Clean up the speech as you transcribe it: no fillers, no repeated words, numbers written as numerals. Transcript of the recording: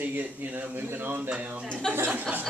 it, you know, moving on down.